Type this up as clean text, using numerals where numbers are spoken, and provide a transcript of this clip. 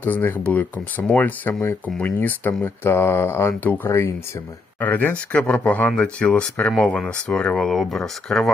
З них були комсомольцями, комуністами та антиукраїнцями. Радянська пропаганда цілеспрямовано створювала образ.